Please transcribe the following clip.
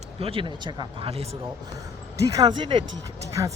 ပြောချင်တဲ့အချက်ကဘာလဲဆိုတော့ဒီခံစစ်နဲ့ဒီခံ